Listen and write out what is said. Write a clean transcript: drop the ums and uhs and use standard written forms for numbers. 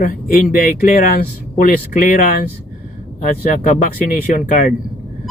NBI clearance, police clearance, at saka vaccination card.